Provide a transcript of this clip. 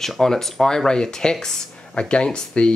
On its iRay attacks against the